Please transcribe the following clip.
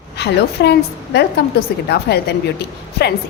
Hello friends, welcome to Secret of Health and Beauty. Friends,